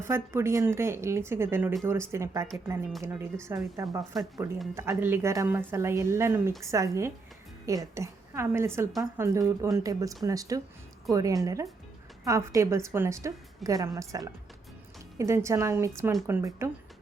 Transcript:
ಬಫತ್ ಪುಡಿ ಅಂದರೆ ಇಲ್ಲಿ ಸಿಗುತ್ತೆ ನೋಡಿ, ತೋರಿಸ್ತೀನಿ ಪ್ಯಾಕೆಟ್ನ ನಿಮಗೆ. ನೋಡಿ, ಇದು ಸವಿತಾ ಬಫತ್ ಪುಡಿ ಅಂತ. ಅದರಲ್ಲಿ ಗರಂ ಮಸಾಲ ಎಲ್ಲನೂ ಮಿಕ್ಸ್ ಆಗಿ ಇರುತ್ತೆ. ಆಮೇಲೆ ಸ್ವಲ್ಪ ಒಂದು 1 ಟೇಬಲ್ ಸ್ಪೂನಷ್ಟು coriander, half table ಸ್ಪೂನಷ್ಟು ಗರಂ ಮಸಾಲ. ಇದನ್ನು ಚೆನ್ನಾಗಿ ಮಿಕ್ಸ್ ಮಾಡ್ಕೊಂಡ್ಬಿಟ್ಟು.